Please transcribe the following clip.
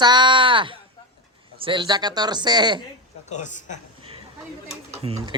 Sa Zelda 14. Kakosa.